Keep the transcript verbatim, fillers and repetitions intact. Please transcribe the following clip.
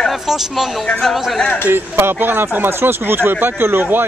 Euh, franchement, non. Et par rapport à l'information, est-ce que vous ne trouvez pas que le roi